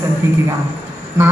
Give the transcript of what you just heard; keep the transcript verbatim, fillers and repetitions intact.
ശ്രദ്ധിക്കുക.